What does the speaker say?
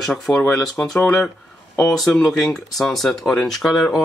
Shock 4 wireless controller, awesome looking sunset orange color.